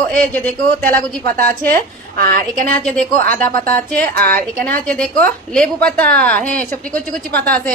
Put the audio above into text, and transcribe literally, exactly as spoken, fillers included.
এই যে দেখো তেলাকুচি পাতা আছে, আর এখানে আছে দেখো আদা পাতা আছে, আর এখানে আছে দেখো লেবু পাতা। হ্যাঁ, সবটি কচি কচি পাতা আছে।